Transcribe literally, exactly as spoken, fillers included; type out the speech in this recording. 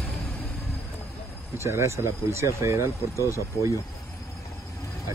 Muchas gracias a la Policía Federal por todo su apoyo.